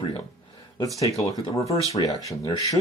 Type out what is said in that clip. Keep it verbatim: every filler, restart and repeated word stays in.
Let's take a look at the reverse reaction. There should